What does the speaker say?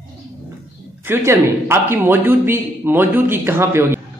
Future में आपकी मौजूदगी कहाँ पे होगी?